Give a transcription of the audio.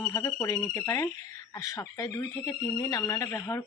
ভাবে করে নিতে পারেন। আর সপ্তাহে 2 থেকে 3 দিন আপনারা ব্যবহার।